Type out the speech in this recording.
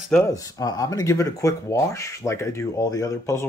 Does. I'm going to give it a quick wash like I do all the other puzzle.